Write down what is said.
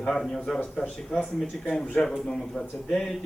Гарні, от зараз перші класи ми чекаємо, вже в одному 29.